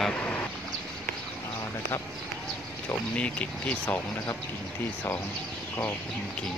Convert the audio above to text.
นะครับ ชมนี่กิ่งที่สองนะครับ กิ่งที่สองก็เป็นกิ่ง